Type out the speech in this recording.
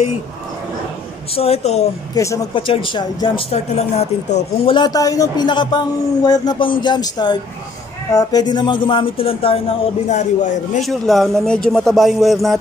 So ito, kaysa magpa-charge siya, i-jump start na lang natin to. Kung wala tayo ng pinaka pang wire na pang jump start, pwede naman gumamit na lang tayo ng ordinary wire. Make sure lang na medyo mataba yung wire natin.